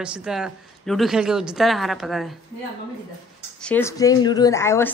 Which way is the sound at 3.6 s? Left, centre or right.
Centre.